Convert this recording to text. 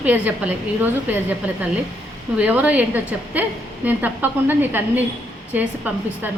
పేరు చెప్పలే, ఈరోజు పేరు చెప్పలే తల్లి. నువ్వెవరో ఏంటో చెప్తే నేను తప్పకుండా నీకు అన్నీ చేసి పంపిస్తాను.